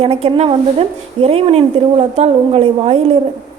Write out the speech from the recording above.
எனக்கென்ன வந்தது? இறைவனின் திருவுளத்தால் உங்களை வாயிலிரு.